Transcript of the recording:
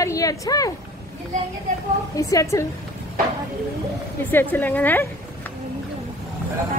ये अच्छा है, इससे अच्छा लगा है।